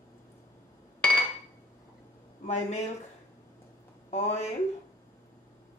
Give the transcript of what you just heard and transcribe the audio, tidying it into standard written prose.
My milk oil.